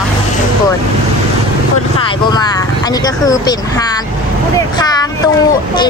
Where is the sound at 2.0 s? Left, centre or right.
Centre.